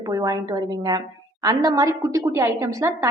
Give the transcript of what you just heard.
போய் வாங்கிட்டு வருவீங்க. அந்த மாதிரி குட்டி குட்டி ஐட்டம்ஸ்லாம்.